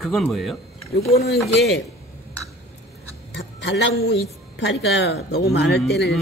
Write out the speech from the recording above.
그건 뭐예요? 요거는 이제 달랑무 이파리가 너무 많을 때는.